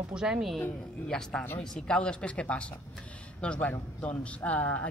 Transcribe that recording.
Posem i ja està, no? I si cau després, què passa? Doncs, bueno, doncs,